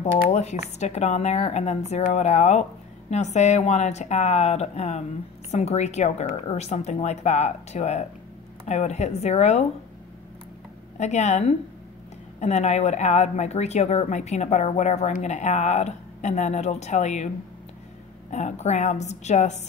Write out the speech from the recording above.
Bowl, if you stick it on there and then zero it out. Now say I wanted to add some Greek yogurt or something like that to it. I would hit 0 again, and then I would add my Greek yogurt, my peanut butter, whatever I'm going to add, and then it'll tell you grams just